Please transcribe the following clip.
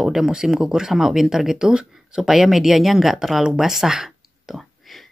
Udah musim gugur sama winter gitu, supaya medianya nggak terlalu basah. Tuh.